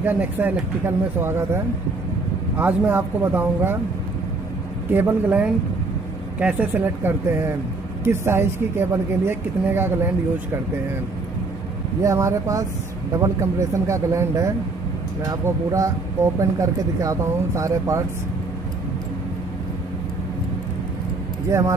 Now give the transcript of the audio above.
का Nexa electrical में स्वागत है। आज मैं आपको बताऊंगा केबल ग्लैंड कैसे सेलेक्ट करते हैं, किस साइज़ की केबल के लिए कितने का ग्लैंड यूज करते हैं। ये हमारे पास डबल कंप्रेशन का ग्लैंड है। मैं आपको पूरा ओपन करके दिखाता हूँ सारे पार्ट्स। ये हमारे।